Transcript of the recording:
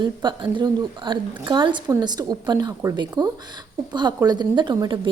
ಸ್ವಲ್ಪ ಅಂದರೆ ಒಂದು ಅರ್ಧ ಕಾಲು ಸ್ಪೂನಷ್ಟು ಉಪ್ಪನ್ನು ಹಾಕ್ಕೊಳ್ಬೇಕು. ಉಪ್ಪು ಹಾಕ್ಕೊಳ್ಳೋದ್ರಿಂದ ಟೊಮೆಟೊ.